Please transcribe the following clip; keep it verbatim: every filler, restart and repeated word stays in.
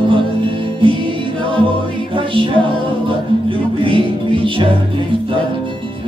И головой качала любви печали в такт.